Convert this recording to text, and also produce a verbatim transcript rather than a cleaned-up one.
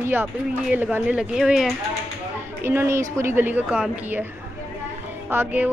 यहाँ पे भी ये लगाने लगे हुए हैं, इन्होंने इस पूरी गली का काम किया है। आगे।